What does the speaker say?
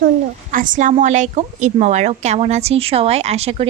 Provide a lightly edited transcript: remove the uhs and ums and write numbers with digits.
আসসালামু আলাইকুম, ঈদ মোবারক। কেমন আছেন সবাই? আশা করি।